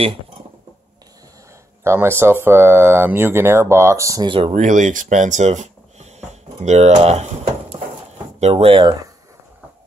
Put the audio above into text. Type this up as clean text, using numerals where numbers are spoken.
Got myself a Mugen airbox. These are really expensive. They're rare.